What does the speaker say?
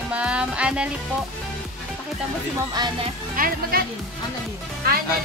Ma'am Annalie po. Pakita mo si Ma'am Ana. Annalyn. Anna.